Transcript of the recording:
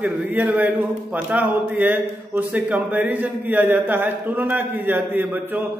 Real value पता होती है, उससे कंपैरिजन किया जाता है, तुलना की जाती है बच्चों।